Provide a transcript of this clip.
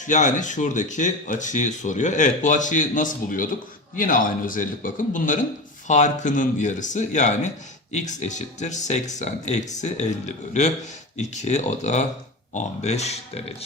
Yani şuradaki açıyı soruyor. Evet, bu açıyı nasıl buluyorduk? Yine aynı özellik bakın. Bunların farkının yarısı, yani x eşittir 80 eksi 50 bölü 2, o da 15 derece.